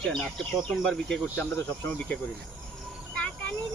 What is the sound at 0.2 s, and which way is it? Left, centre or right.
Speech, centre.